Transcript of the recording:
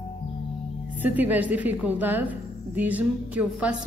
Se tiveres dificuldade, diz-me que eu faço.